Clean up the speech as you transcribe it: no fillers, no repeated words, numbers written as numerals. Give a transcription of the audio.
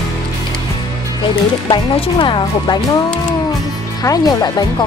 Cái đấy đựng bánh, nói chung là hộp bánh nó khá là nhiều loại bánh, có.